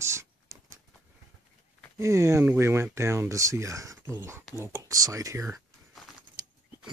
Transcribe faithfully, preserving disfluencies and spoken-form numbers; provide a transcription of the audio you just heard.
And we went down to see a little local site here.